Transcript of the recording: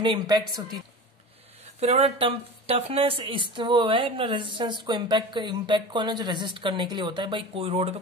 Impacts होती है। फिर हमारा टफनेस इस वो है अपना रेजिस्टेंस को इम्पैक्ट को ना जो रेजिस्ट करने के लिए होता है भाई, कोई रोड पे।